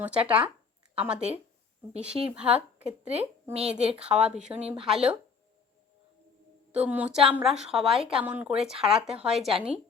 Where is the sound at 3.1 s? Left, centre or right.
Right.